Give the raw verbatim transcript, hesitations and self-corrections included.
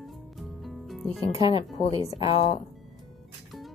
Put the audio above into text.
You can kind of pull these out.